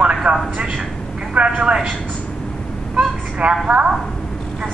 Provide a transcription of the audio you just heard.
Won a competition. Congratulations. Thanks, Grandpa. The